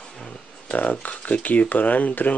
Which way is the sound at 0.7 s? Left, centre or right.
Left.